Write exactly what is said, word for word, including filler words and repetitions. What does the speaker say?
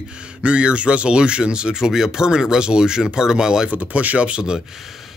New Year's resolutions. It will be a permanent resolution, part of my life with the push-ups and the